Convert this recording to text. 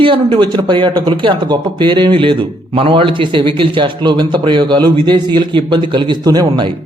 India నుండి వచ్చిన పర్యాటకులకి అంత గొప్ప పేరేమీ లేదు. మనవాళ్లు చేసే వెకిల్ చేష్టలు, వింత ప్రయోగాలు విదేశీయులకి ఇబ్బంది కలిగిస్తూనే ఉన్నాయి.